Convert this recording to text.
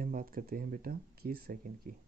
हम बात करते हैं बेटा केस सेकंड की।